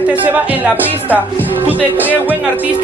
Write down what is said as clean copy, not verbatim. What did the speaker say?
Este se va en la pista. Tú te crees buen artista.